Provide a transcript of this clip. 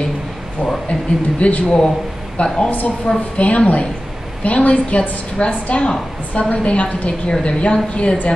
For an individual, but also for a family. Families get stressed out. Suddenly they have to take care of their young kids.